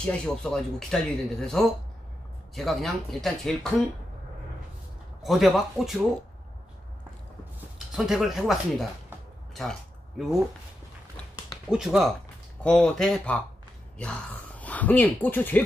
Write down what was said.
씨앗이 없어가지고 기다려야 되는데, 그래서 제가 그냥 일단 제일 큰 거대박 고추로 선택을 해봤습니다. 자, 요 고추가 거대박. 야, 형님 고추 제일